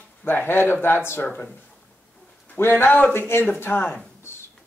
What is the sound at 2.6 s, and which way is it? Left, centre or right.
Speech, left.